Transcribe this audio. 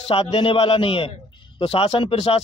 साथ देने वाला नहीं है। तो शासन प्रशासन।